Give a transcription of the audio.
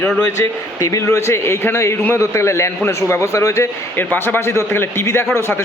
রয়েছে, টেবিল রয়েছে। এইখানে এই রুমে ধরতে গেলে ল্যান্ডফোনের সুব্যবস্থা রয়েছে। এর পাশাপাশি ধরতে গেলে টিভি দেখারও সাথে।